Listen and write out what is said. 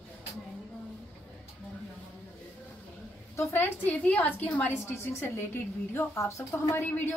तो फ्रेंड्स, ये थी आज की हमारी स्टिचिंग से रिलेटेड वीडियो। आप सबको हमारी वीडियो।